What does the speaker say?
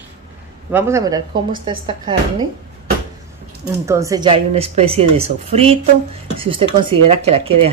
Vamos a mirar cómo está esta carne. Entonces ya hay una especie de sofrito. Si usted considera que la quiere